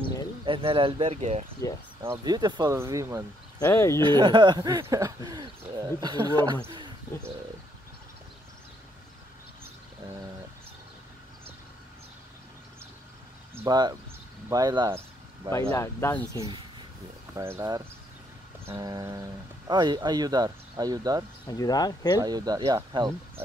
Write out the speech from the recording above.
En el albergue. Yes. Oh, beautiful woman. Hey, yeah. Beautiful woman. Bailar. Bailar, dancing. Bailar. Ayudar. Ayudar. Ayudar, help. Ayudar, yeah, help.